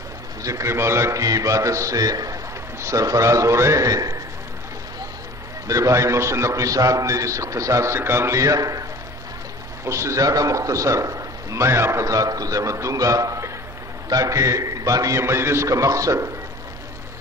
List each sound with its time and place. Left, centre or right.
0.4 s a man's voice: right
5.7 s a man's voice: right
9.8 s a man's voice: right